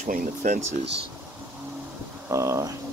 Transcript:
Between the fences.